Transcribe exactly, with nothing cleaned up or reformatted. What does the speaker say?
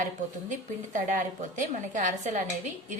ఆరిపోతుంది. పిండి తడి ఆరిపోతే మనకి అరిసెలు అనేవి. ఇది.